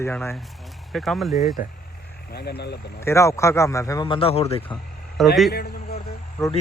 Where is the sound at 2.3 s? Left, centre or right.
Left.